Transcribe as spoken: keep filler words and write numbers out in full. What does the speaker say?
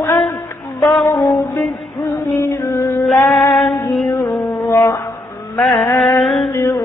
أكبر. بسم الله الرحمن.